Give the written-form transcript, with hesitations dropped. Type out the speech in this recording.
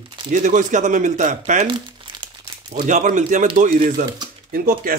ये देखो इसके साथ हमें मिलता है पेन और यहाँ पर मिलती है हमें दो इरेजर। इनको कैसे